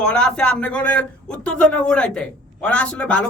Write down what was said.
ওরা আছে আপনি করে উত্তেজনা উড়াইতে, ওরা আসলে ভালো।